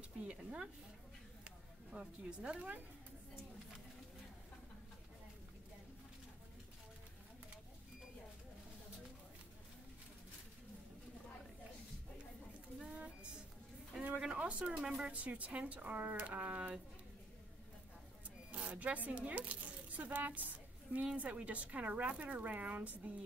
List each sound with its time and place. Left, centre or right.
0.4 s speech: centre
1.9 s a woman's voice: centre
12.9 s a sound: right
14.2 s a woman's voice: right
18.5 s a woman's voice: right